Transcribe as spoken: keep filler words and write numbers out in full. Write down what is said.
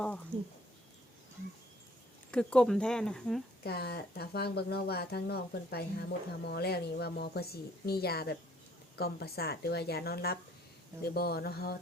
คือก้มแท้นะหึ ก็ถ้าฟังเบิ่งเนาะว่าทางน้องเพิ่นไปหาหมดหาหมอแล้วนี่ว่าหมอเพิ่นสิมียาแบบกล่อมประสาทหรือว่ายานอนหลับหรือบ่เนาะเฮา